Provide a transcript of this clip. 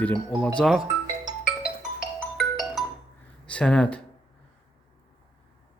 Endirim olacaq. Sənəd.